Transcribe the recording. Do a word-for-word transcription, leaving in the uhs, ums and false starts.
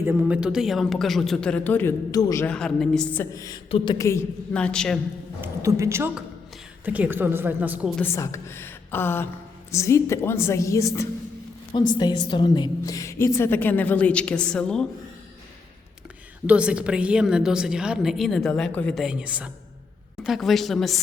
Йдемо ми туди, я вам покажу цю територію. Дуже гарне місце. Тут такий, наче тупічок, такий, як то називають нас cul-de-sac. А звідти он заїзд, он з тієї сторони. І це таке невеличке село, досить приємне, досить гарне і недалеко від Еніса. Так вийшли ми з.